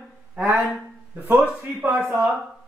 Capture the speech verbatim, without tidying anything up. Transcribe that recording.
And the first three parts are.